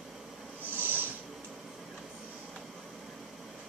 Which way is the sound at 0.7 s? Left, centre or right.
Right.